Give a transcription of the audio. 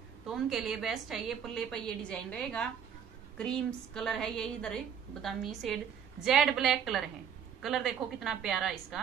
तो उनके लिए बेस्ट है ये। पल्ले पर ये डिजाइन रहेगा, क्रीम कलर है ये, इधर बादामी shade, Z black colour है। कलर देखो कितना प्यारा इसका।